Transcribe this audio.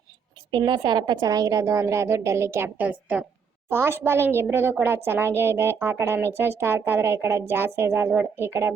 Spinners ಯಾರಪ್ಪ ಚೆನ್ನಾಗಿರೋದು ಅಂದರೆ ಅದು ಡೆಲ್ಲಿ ಕ್ಯಾಪಿಟಲ್ಸ್ದು. ಫಾಸ್ಟ್ ಬಾಲಿಂಗ್ ಇಬ್ರದ್ದು ಕೂಡ ಚೆನ್ನಾಗೇ ಇದೆ. ಆ ಕಡೆ ಮಿಚೆಲ್ ಸ್ಟಾರ್ಕ್ ಆದರೆ ಈ ಕಡೆ ಜಾಸ್ ಹೇಜಲ್ವುಡ್, ಈ ಕಡೆ.